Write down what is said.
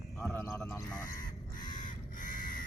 നാടൻ നാടൻ നാടൻ നാടൻ.